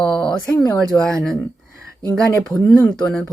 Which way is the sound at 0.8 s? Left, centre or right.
Centre.